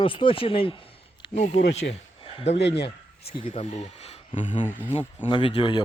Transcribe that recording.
Розточений. Ну, коротше, давлення скільки там було? Угу. Ну, на відео я.